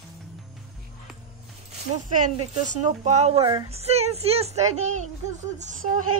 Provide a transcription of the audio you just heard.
No fan because no power since yesterday because it's so heavy.